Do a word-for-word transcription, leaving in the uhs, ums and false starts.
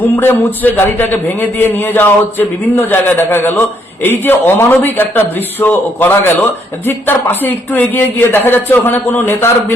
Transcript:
দুমড়ে মুচড়ে গাড়িটাকে ভেঙে দিয়ে নিয়ে যাওয়া হচ্ছে, বিভিন্ন জায়গায় দেখা গেল। এই যে অমানবিক একটা দৃশ্য করা গেল, ঠিক তার পাশে একটু এগিয়ে গিয়ে দেখা যাচ্ছে ওখানে কোনো নেতার।